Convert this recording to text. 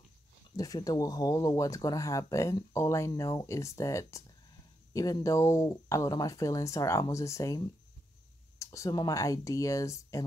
the future will hold or what's gonna happen. All I know is that even though a lot of my feelings are almost the same, some of my ideas and